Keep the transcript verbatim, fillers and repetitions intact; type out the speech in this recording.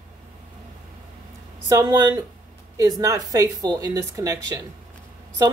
Someone is not faithful in this connection. Someone